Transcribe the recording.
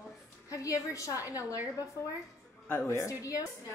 Have you ever shot in a Lur before? Where? Studio?